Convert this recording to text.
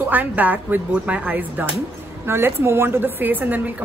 So I'm back with both my eyes done. Now let's move on to the face and then we'll come.